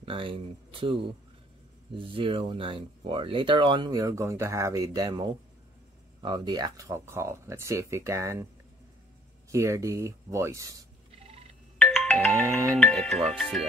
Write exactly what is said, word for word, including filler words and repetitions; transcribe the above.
Nine two zero nine four. Later on, we are going to have a demo of the actual call. Let's see if we can hear the voice. And it works here.